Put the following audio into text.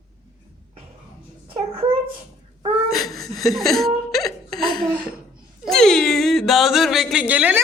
9, 10, Daha dur bekle gelelim.